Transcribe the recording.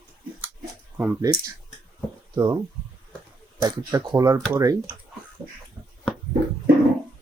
Complete. তো প্যাকেটটা খোলার পরেই।